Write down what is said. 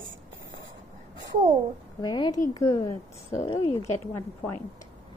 4. Very good. So you get 1 point.